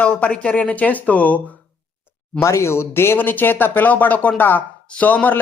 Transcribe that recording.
పరిచర్యను చేస్తూ మరియు దేవుని చేత పిలువబడకుండా సోమరులు.